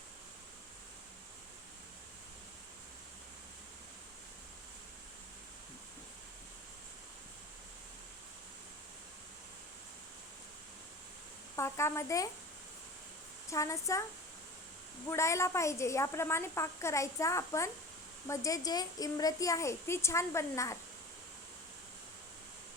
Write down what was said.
पाकामध्ये छान असा बुडायला पाहिजे, याप्रमाणे पाक करायचा आपण, म्हणजे जे इमरती आहे ती छान बनणार.